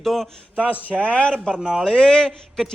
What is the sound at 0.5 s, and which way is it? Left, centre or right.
Speech, right.